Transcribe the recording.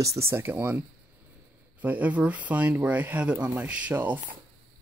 Just the second one. If I ever find where I have it on my shelf.